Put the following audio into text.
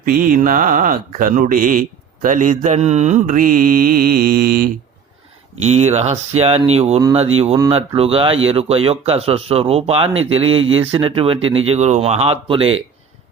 పీనా ఘనుడే తల్లిదండ్రి. ఈ రహస్యాన్ని ఉన్నది ఉన్నట్లుగా ఎరుక యొక్క స్వస్వరూపాన్ని తెలియజేసినటువంటి నిజగురు మహాత్ములే.